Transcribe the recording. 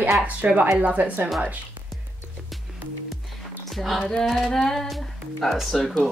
Extra, but I love it so much. Da, da, da. That's so cool.